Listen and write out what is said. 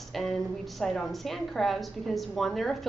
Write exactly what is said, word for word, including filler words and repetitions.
And we decided on sand crabs because one, they're a